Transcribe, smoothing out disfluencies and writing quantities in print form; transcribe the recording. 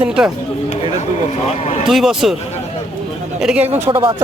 এটা 2 বছর। এটা কি একদম ছোট বাচ্চা?